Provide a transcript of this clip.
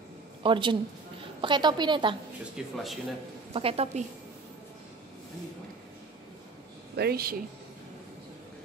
Origin. Pakai topi Neta. Just give flash. Pakai topi. Where is she?